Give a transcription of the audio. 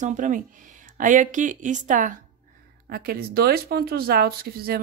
Pra mim. Aí, aqui está aqueles dois pontos altos que fizemos.